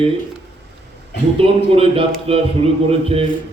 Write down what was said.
নূতন করে যাত্রা শুরু করেছে।